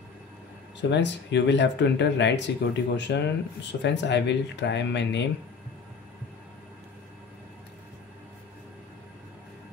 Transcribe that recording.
So friends, you will have to enter right security question. So friends, I will try my name.